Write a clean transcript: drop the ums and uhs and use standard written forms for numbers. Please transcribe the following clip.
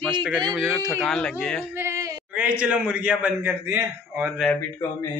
मस्त करके मुझे तो थकान लग गई है। तो चलो मुर्गियां बंद कर दिए और रैबिट को हम यहीं।